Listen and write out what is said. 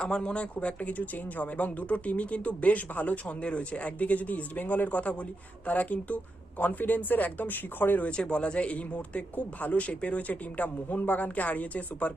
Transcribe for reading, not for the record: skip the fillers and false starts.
আমার মনে হয় খুব একটা কিছু চেঞ্জ হবে এবং দুটো টিমই কিন্তু বেশ ভালো ছন্দে রয়েছে। একদিকে যদি ইস্টবেঙ্গলের কথা বলি, তারা কিন্তু কনফিডেন্সের একদম শিখরে রয়েছে বলা যায় এই মুহূর্তে, খুব ভালো শেপে রয়েছে টিমটা। মোহনবাগানকে হারিয়েছে সুপার।